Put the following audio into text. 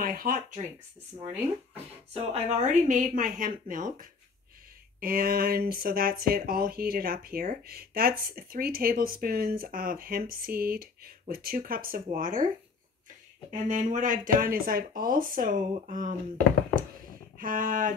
My hot drinks this morning. So I've already made my hemp milk, and so that's it all heated up here. That's 3 tablespoons of hemp seed with 2 cups of water. And then what I've done is I've also had